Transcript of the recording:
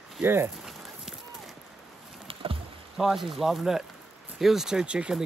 Yeah. Ticey's loving it. He was too chicken to